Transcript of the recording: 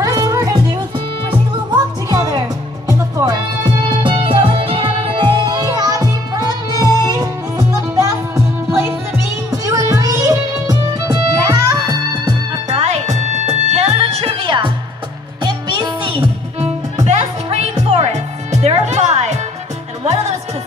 First, what we're going to do is we're going to take a little walk together in the forest. So it's Canada Day. Happy birthday. This is the best place to be. Do you agree? Yeah? All right. Canada trivia. In BC, best rainforest. There are 5. And one of them is